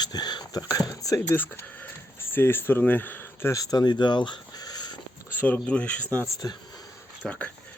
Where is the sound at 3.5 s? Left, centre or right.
Left.